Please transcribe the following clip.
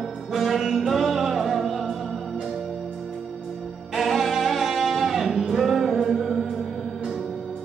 Where love and mercy.